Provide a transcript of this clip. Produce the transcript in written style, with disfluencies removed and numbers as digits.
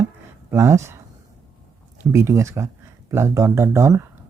Plus B two square plus dot dot dot.